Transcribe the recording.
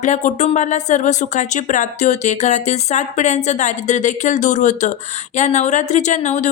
आपल्या कुटुंबाला सर्व सुखाची प्राप्ती होते. घरातील 7 पिढ्यांचं दारिद्र्य देखील दूर होतं. या नवरात्रीच्या 9